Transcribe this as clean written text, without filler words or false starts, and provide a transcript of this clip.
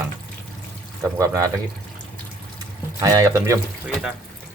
ทำความสะอาดตรงนี้ ให้กับท่านผู้ชม นี่นะ